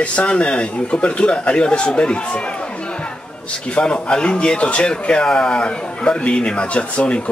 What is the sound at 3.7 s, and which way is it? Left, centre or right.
Speech, centre.